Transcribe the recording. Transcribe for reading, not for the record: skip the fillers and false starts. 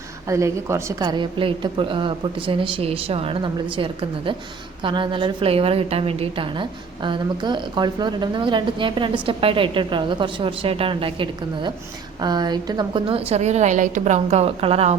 അതിലേക്ക് കുറച്ച് കറിവേപ്പില ഇട്ട് പൊട്ടിച്ചതിന് ശേഷമാണ് നമ്മളിത് ചേർക്കുന്നത്. കാരണം അത് നല്ലൊരു ഫ്ലേവർ കിട്ടാൻ വേണ്ടിയിട്ടാണ്. നമുക്ക് കോളിഫ്ലവർ ഇടുമ്പോൾ നമുക്ക് ഞാനിപ്പോൾ രണ്ട് സ്റ്റെപ്പായിട്ടാണ് ഇട്ടിട്ടുള്ളത്. കുറച്ച് കുറച്ചായിട്ടാണ് ഉണ്ടാക്കിയെടുക്കുന്നത്. ഇട്ട് നമുക്കൊന്ന് ചെറിയൊരു light brown colour.